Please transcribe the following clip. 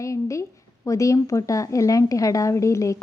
అండి. ఉదయం పూట ఎలాంటి హడావిడి లేకుండా.